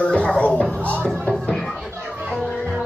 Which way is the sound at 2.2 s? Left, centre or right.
Centre.